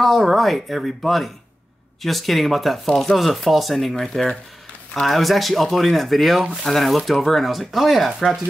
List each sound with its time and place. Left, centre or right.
0.0 s speech: centre